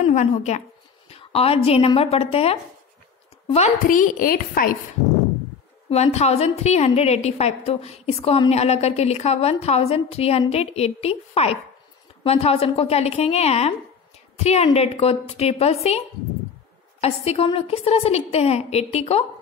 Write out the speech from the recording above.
1001 हो गया। और जे नंबर पढ़ते हैं 1385, 1385। तो इसको हमने अलग करके लिखा 1385। 1000 को क्या लिखेंगे? एम, 300 को ट्रिपल सी, 80 को हम लोग किस तरह से लिखते हैं? 80 को।